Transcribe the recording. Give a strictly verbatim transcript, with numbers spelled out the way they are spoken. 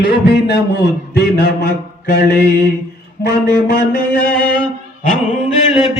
ಚೆಲುವಿನ ಮುದ್ದಿನ ಮಕ್ಕಳೇ, ಮನೆ ಮನೆಯ ಅಂಗಳದಿ.